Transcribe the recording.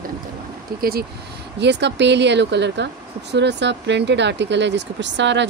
Done करवाना है, ठीक है जी। ये इसका pale yellow colour का खूबसूरत सा प्रिंटेड आर्टिकल है जिसके ऊपर सारा।